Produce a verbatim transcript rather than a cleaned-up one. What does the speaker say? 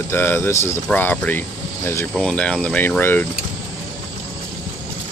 But, uh, this is the property as you're pulling down the main road.